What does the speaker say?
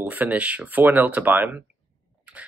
Will finish 4-0 to Bayern.